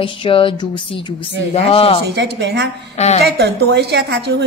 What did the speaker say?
Moisture juicy juicy 的哦。水水在这边，它你再等多一下，它就会。